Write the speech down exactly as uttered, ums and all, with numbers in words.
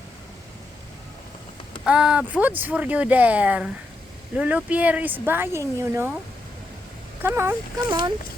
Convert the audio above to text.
Uh, foods for you there. Lolo Pierre is buying, you know. Come on, come on.